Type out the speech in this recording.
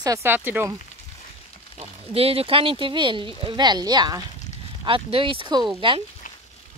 Jag sa till dem, du kan inte välja att dö i skogen.